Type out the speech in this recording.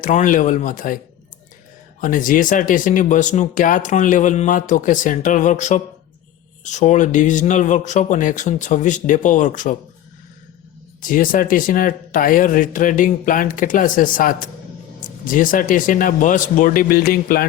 ત્રણ લેવલમાં થાય. અને જીએસઆરટીસીની બસનું કયા ત્રણ લેવલમાં? તો કે central workshop, 16 divisional workshop અને 126 ડેપો વર્કશોપ. જીએસઆરટીસીના ટાયર રિટ્રેડિંગ પ્લાન્ટ કેટલા છે? સાત. જીએસઆરટીસીના બસ body building plant.